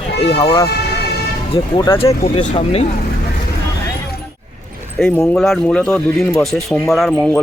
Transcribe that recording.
এই হাওড়া যে কোর্ট আছে, কোর্টের সামনেই। এই মঙ্গলহাট মূলত দুদিন বসে, সোমবার আর মঙ্গল।